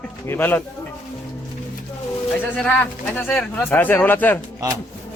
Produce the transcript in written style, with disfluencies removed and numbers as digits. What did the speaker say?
Gibalot. Ay sir ha. Ay sir. Hulat. Ah, sir, hulat sir. Ah.